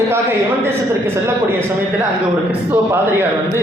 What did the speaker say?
யமன் தேசத்திற்கு செல்லக்கூடிய சமயத்தில் அங்கே ஒரு கிறிஸ்துவ பாதிரியார் வந்து